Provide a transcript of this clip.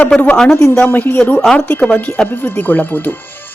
ಬರುವ ಹಣದಿಂದ ಮಹಿಳೆಯರು ಆರ್ಥಿಕವಾಗಿ ಅಭಿವೃದ್ಧಿಗೊಳ್ಳಬಹುದು.